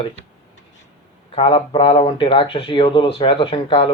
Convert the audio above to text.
కాలబ్రాల వంటి రాక్షసి యోధులు శ్వేతశంఖాలు.